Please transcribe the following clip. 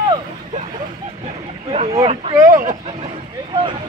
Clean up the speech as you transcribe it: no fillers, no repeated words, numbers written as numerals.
ഓടിക്കോ.